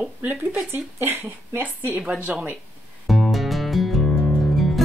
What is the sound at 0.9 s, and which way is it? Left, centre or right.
Speech, right.